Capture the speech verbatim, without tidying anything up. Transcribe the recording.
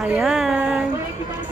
Ayan.